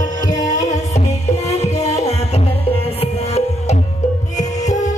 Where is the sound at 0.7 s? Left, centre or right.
Left.